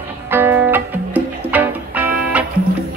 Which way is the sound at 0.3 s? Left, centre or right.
Centre.